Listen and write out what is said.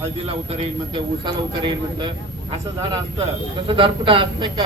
हळदीला उतार येईल म्हणते, ऊसाला उतार येईल म्हणतं. असं झाड असतं? तसं झाड कुठं असतंय का?